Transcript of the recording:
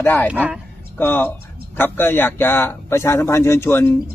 ได้เนาะก็ครับก็อยากจะประชาสัมพันธ์เชิญชวน